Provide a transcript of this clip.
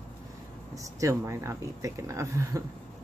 It still might not be thick enough.